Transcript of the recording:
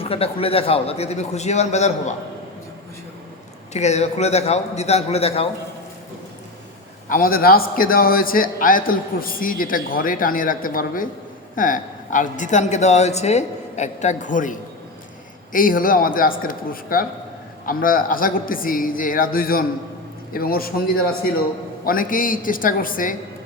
পুরস্কারটা খুলে দেখাও, তাতে তুমি খুশি হবেন, বেজার হবা। ঠিক আছে, এবার খুলে দেখাও, জিতান খুলে দেখাও। আমাদের রাজকে দেওয়া হয়েছে আয়াতুল কুরসি, যেটা ঘরে টানিয়ে রাখতে পারবে। হ্যাঁ, আর জিতানকে দেওয়া হয়েছে একটা ঘড়ি। এই হলো আমাদের আজকের পুরস্কার। আমরা আশা করতেছি যে এরা দুইজন এবং ওর সঙ্গী যারা ছিল অনেকেই চেষ্টা করছে।